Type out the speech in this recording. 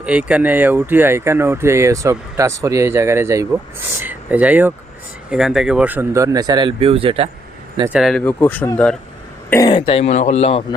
এইখানে উঠিয়া এখানে উঠিয়া সব টাচ করিয়া এই জায়গায় যাইব। যাই হোক, এখান থেকে বড় সুন্দর ন্যাচারাল ভিউ, যেটা ন্যাচারাল ভিউ খুব সুন্দর, তাই মনে করলাম আপনার।